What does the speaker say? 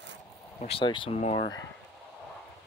Looks like some more.